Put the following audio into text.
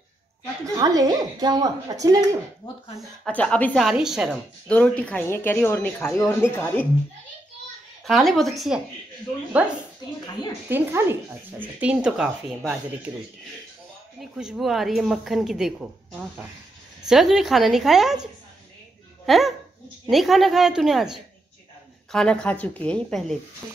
खा ले, क्या हुआ, अच्छी लग रही हो? बहुत खा ले। अच्छा अभी से आ रही शर्म, दो रोटी खाई है, कह रही और नहीं खा रही, और नहीं खा रही। खा ले, बहुत अच्छी है। बस तीन खाई है। तीन खा ली? अच्छा अच्छा, तीन तो काफ़ी है बाजरे की रोटी। इतनी खुशबू आ रही है मक्खन की, देखो। हाँ हाँ चलो, तूने खाना नहीं खाया आज? हैं? नहीं खाना खाया तूने आज? खाना खा चुकी है ये पहले।